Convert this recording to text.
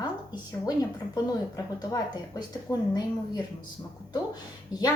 І сьогодні пропоную приготувати ось таку неймовірну смакоту. Я